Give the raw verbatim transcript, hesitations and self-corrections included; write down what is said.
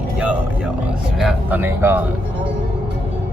เยอะเยอะสวัสดีครับตอนนี้ก็